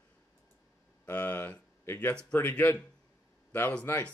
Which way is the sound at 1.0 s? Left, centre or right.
Left.